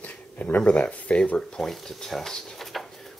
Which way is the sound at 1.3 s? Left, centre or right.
Centre.